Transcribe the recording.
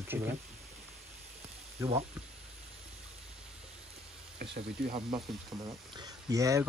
Chicken. You what? I said we do have muffins coming up. Yeah, we've